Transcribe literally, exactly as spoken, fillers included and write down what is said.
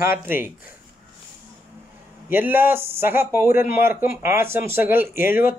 Hat trick. എല്ലാ സഹപൗരന്മാർക്കും ആശംസകൾ. എഴുപത്തി.